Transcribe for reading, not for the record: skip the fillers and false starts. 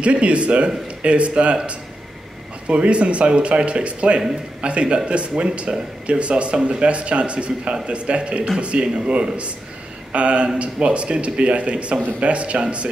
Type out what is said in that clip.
The good news, though, is that for reasons I will try to explain, I think that this winter gives us some of the best chances we've had this decade for seeing auroras. And what's going to be, I think, some of the best chances.